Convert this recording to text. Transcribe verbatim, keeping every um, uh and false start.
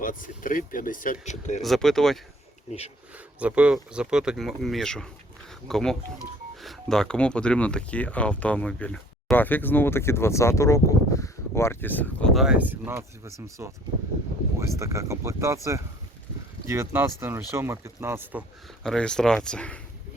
двадцять три п'ятдесят чотири. Запитувати? Міша. Запи... Запитувати М- Мішу. Кому? Да, кому потрібен такий автомобіль. Графік знову таки двадцятого року. Вартість складає сімнадцять тисяч вісімсот. Ось така комплектація. дев'ятнадцяте нуль сьоме п'ятнадцятого реєстрація.